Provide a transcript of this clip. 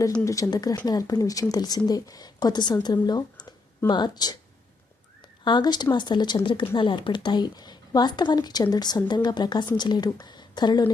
రెండు చంద్రగ్రహణాలు ఏర్పడిన విషయం తెలిసిందే. కొత్త సంవత్సరంలో మార్చ్, ఆగస్టు మాసాల్లో చంద్రగ్రహణాలు ఏర్పడతాయి. వాస్తవానికి చంద్రుడు సొంతంగా ప్రకాశించలేడు. త్వరలోనే.